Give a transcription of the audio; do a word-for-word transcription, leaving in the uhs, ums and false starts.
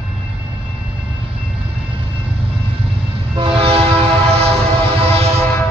(no speech)